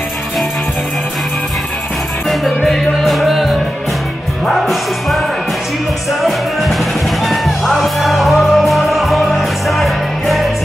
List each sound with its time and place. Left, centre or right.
2.2 s music: centre
7.2 s music: centre